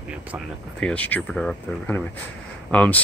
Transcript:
Yeah, planet. I think it's Jupiter up there. Anyway,